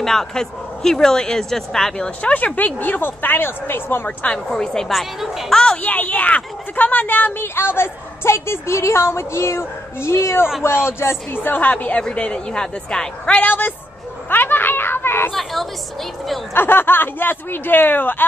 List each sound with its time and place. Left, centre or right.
0.0 s speech: centre
2.2 s a woman's voice: left
4.5 s speech: centre
4.8 s a woman's voice: centre
5.5 s speech: centre
5.8 s speech: left
11.3 s a woman's voice: left; by 13.4 s centre
13.4 s a woman's voice: left
15.3 s a woman's voice: centre
16.5 s speech: left